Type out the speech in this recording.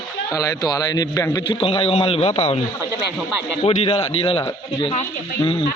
อะไรต่ออะไรนี่แบ่งเป็นชุดของใครของมันหรือว่าเปล่านี่ เขาจะแบ่งสมบัติกัน โอ้ดีแล้วล่ะดีแล้วล่ะอืม